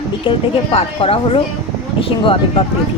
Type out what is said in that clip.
বিকেল থেকে পাঠ করা হলো নৃসিংহ আবির্ভাব তিথি।